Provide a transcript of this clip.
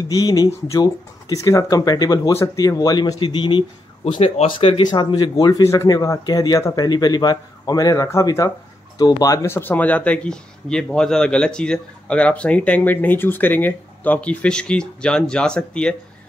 दी नहीं जो किसके साथ कंपेटेबल हो सकती है, वो वाली मछली दी नहीं। उसने ऑस्कर के साथ मुझे गोल्ड फिश रखने का कह दिया था पहली पहली बार, और मैंने रखा भी था। तो बाद में सब समझ आता है कि ये बहुत ज़्यादा गलत चीज़ है। अगर आप सही टैंकमेट नहीं चूज़ करेंगे तो आपकी फ़िश की जान जा सकती है।